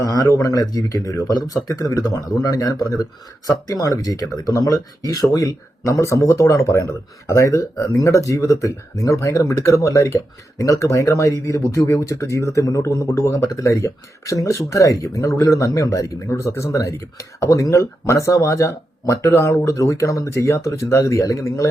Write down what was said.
ആരോപണങ്ങളെ അതിജീവിക്കേണ്ടി വരുമോ? പലതും സത്യത്തിന് വിരുദ്ധമാണ്. അതുകൊണ്ടാണ് ഞാൻ പറഞ്ഞത് സത്യമാണ് വിജയിക്കേണ്ടത്. ഇപ്പം നമ്മൾ ഈ ഷോയിൽ നമ്മൾ സമൂഹത്തോടാണ് പറയേണ്ടത്. അതായത് നിങ്ങളുടെ ജീവിതത്തിൽ നിങ്ങൾ ഭയങ്കര മിടുക്കരൊന്നും അല്ലായിരിക്കാം, നിങ്ങൾക്ക് ഭയങ്കരമായ രീതിയിൽ ബുദ്ധി ഉപയോഗിച്ചിട്ട് ജീവിതത്തെ മുന്നോട്ട് ഒന്നും കൊണ്ടുപോകാൻ പറ്റത്തില്ലായിരിക്കാം. പക്ഷെ നിങ്ങൾ ശുദ്ധരായിരിക്കും, നിങ്ങളുടെ ഉള്ളിലൊരു നന്മയുണ്ടായിരിക്കും, നിങ്ങളൊരു സത്യസന്ധനായിരിക്കും. അപ്പോൾ നിങ്ങൾ മനസ്സാ വാച മറ്റൊരാളോട് ദ്രോഹിക്കണമെന്ന് ചെയ്യാത്തൊരു ചിന്താഗതി, അല്ലെങ്കിൽ നിങ്ങളെ